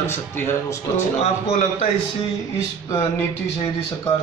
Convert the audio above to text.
सकती है उसको। तो आपको लगता है इस नीति से यदि सरकार।